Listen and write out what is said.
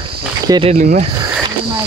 के अरे लुङमा।